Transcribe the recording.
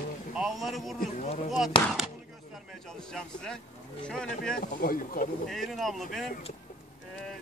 Avları vururuz. Bu atışta bunu göstermeye çalışacağım size. Şöyle bir eğri namlu. Benim